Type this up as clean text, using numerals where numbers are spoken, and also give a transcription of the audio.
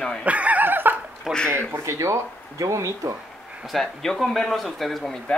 No, Porque yo vomito. O sea, yo con verlos a ustedes vomitar.